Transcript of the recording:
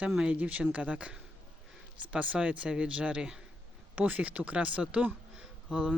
Це моя дівчинка так спасається від жари. Пофіг ту красоту, головне.